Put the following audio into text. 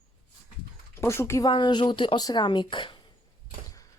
Poszukiwany żółty osramik.